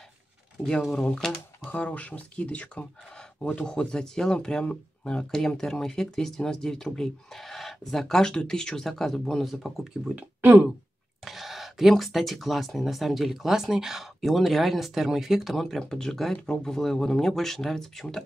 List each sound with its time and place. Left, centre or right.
0.9 s speech: centre
1.7 s speech: left
3.6 s speech: centre
11.2 s speech: centre
15.5 s speech: centre